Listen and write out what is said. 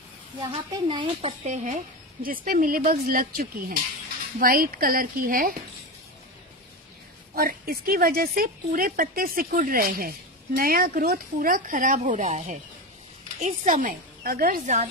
यहाँ पे नए पत्ते हैं जिसपे मिलीबग्स लग चुकी हैं, व्हाइट कलर की है और इसकी वजह से पूरे पत्ते सिकुड़ रहे हैं, नया ग्रोथ पूरा खराब हो रहा है। इस समय अगर ज्यादा